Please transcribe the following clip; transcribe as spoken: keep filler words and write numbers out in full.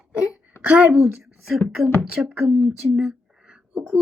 Ve kaybolacağım sakın şapkamın içinde. Okul.